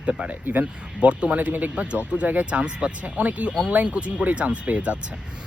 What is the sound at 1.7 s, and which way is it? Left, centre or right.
Speech, right.